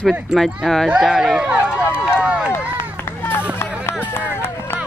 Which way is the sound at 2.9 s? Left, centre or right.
Left.